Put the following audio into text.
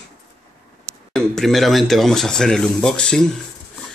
Primeramente vamos a hacer el unboxing.